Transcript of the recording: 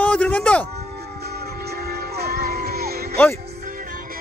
들어간다. 어이.